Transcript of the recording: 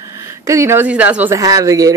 Because he knows he's not supposed to have the gator.